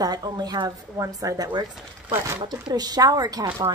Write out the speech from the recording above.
That only have one side that works, but I'm about to put a shower cap on.